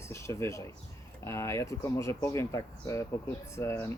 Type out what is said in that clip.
Jeszcze wyżej. Ja tylko może powiem tak pokrótce.